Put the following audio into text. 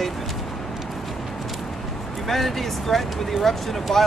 Humanity is threatened with the eruption of